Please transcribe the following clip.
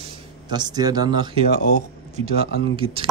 dass der dann nachher auch wieder angetreten.